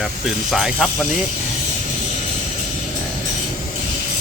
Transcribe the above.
แบบตื่นสายครับวันนี้